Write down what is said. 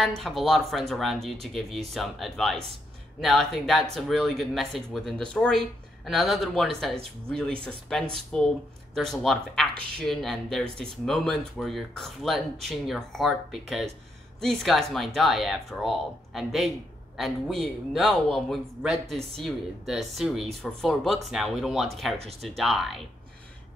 And have a lot of friends around you to give you some advice. Now, I think that's a really good message within the story. And another one is that it's really suspenseful. There's a lot of action, and there's this moment where you're clenching your heart because these guys might die after all. And we know, and we've read the series for 4 books now, we don't want the characters to die.